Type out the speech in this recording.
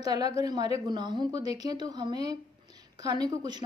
ताला अगर हमारे गुनाहों को देखें तो हमें खाने को कुछ।